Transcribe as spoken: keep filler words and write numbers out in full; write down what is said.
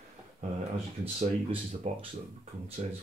Uh, as you can see, this is the box that contains.